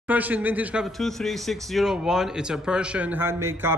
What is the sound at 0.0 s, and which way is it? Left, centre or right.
A man's voice, centre.